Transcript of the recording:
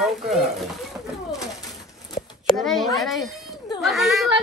Cara. Peraí, peraí. Bota ali do lado.